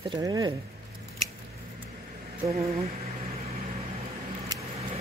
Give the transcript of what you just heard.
들을 또.